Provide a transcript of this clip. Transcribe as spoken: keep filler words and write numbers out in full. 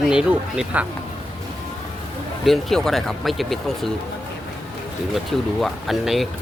ในรูปในภาพ เดินเที่ยวก็ได้ครับ ไม่จำเป็นต้องซื้อ หรือมาเที่ยวดูว่าอันไหน。